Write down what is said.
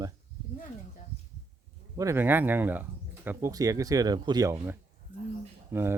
เป็นงานหยังจ้ะ บ่ได้ไปงานหยังแหล้วก็ปลุกเสกซื่อๆเด้อผู้เดียวแหม เออ